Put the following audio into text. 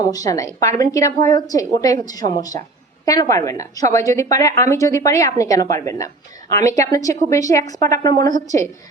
সমস্যা নাই। পারবেন কিনা ভয় হচ্ছে, ওটাই হচ্ছে সমস্যা। কেন পারবেন না? সবাই যদি পারে, আমি যদি পারি, আপনি কেন পারবেন না? আমি কি আপনার চেয়ে খুব বেশি এক্সপার্ট আপনার মনে হচ্ছে?